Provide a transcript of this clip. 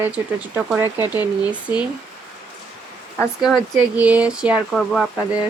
ছোট ছোট করে কেটে নিয়েছি। আজকে হচ্ছে গিয়ে শেয়ার করব আপনাদের।